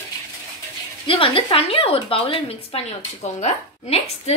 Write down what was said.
இது வந்து தனியாக ஒரு பவுலில் மிக்ஸ் பண்ணி வச்சுக்கோங்க. நெக்ஸ்ட்.